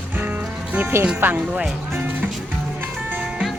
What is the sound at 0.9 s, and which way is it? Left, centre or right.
Speech, right.